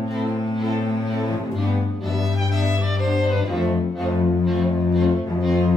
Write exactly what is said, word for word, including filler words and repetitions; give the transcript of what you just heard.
(no speech)